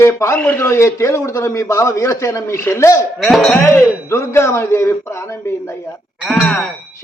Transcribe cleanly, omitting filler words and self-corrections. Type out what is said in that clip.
ఏ పాము కుడుతునో ఏ తేలు కుడుతునో మీ బావ వీరసేన మీ చెల్లె దుర్గామణి దేవి ప్రాణం పోయిందయ్యా.